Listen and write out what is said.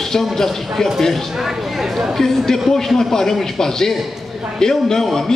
Gostamos de assistir a festa. Porque depois que nós paramos de fazer, eu não, a minha